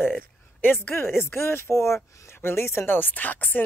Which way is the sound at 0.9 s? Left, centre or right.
Left.